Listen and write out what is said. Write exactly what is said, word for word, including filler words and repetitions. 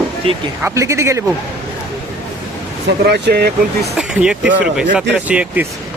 ठीक आहे. आपले किती गेले भाऊ? सतराशे एकोणतीस. एकतीस रुपये, सतराशे एकतीस.